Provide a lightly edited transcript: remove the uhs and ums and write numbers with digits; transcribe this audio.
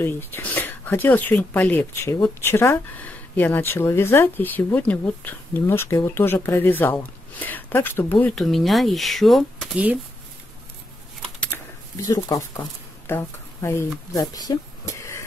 Есть. Хотелось что-нибудь полегче. И вот вчера я начала вязать, и сегодня вот немножко его тоже провязала. Так что будет у меня еще и безрукавка. Так, мои записи.